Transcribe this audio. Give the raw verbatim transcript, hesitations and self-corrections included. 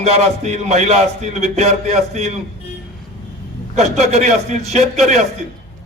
कामगार असतील, महिला असतील, विद्यार्थी असतील, कष्टकरी असतील, शेतकरी असतील.